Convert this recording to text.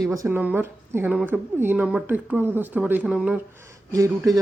এই বাসের নাম্বার। এখানে আমাকে এই নাম্বারটা একটু আলাদা আসতে পারে। এখানে আপনার যে রুটে।